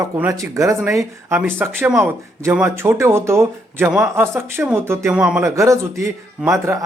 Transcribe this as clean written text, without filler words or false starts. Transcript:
कोणाची गरज नाही, आम्ही सक्षम आहोत. जेव्हा छोटे होतो, जेव्हा असक्षम होतो, तेव्हा आम्हाला गरज होती, मात्र.